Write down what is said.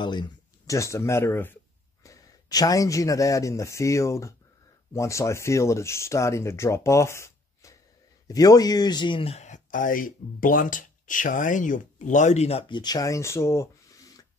In. Just a matter of changing it out in the field once I feel that it's starting to drop off. If you're using a blunt chain, you're loading up your chainsaw.